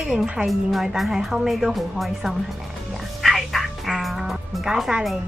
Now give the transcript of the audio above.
雖然係意外，但係後尾都好開心，係咪啊？而家係啊。啊，唔該晒你。